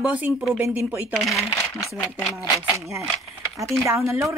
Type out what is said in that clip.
Bossing, proven din po ito na maswerte mga bossing yan. Ating dahon ng laurel.